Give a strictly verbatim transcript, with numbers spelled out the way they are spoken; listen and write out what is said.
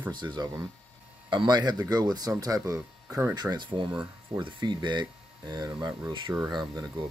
Differences of them. I might have to go with some type of current transformer for the feedback, and I'm not real sure how I'm gonna go.